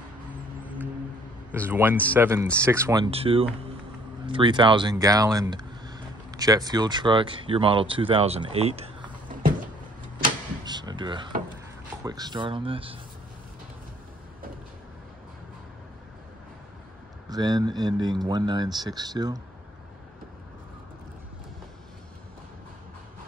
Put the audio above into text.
This is 17612, 3,000 gallon jet fuel truck, year model 2008. Just gonna do a quick start on this. VIN ending 1962.